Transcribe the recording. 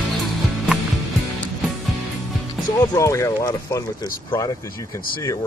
So overall, we had a lot of fun with this product. As you can see, it